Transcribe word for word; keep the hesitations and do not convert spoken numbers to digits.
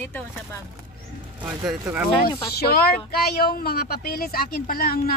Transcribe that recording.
Dito sa bag. Oh, ito, ito kami. Oh, sure kayong mga papeles, akin pala ang.